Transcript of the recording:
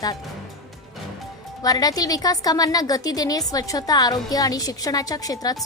वार्डातील विकास कामांना गती देणे, स्वच्छता, आरोग्य आणि शिक्षणाच्या क्षेत्रात.